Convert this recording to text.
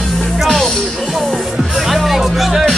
Go!